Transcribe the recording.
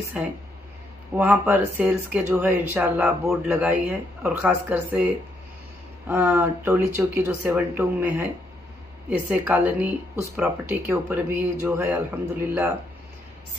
हैं वहाँ पर सेल्स के जो है इंशाअल्लाह बोर्ड लगाई है। और ख़ास कर से टोली चौकी जो 72 में है ऐसे कॉलोनी, उस प्रॉपर्टी के ऊपर भी जो है अल्हम्दुलिल्लाह।